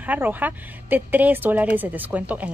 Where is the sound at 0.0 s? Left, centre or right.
Centre.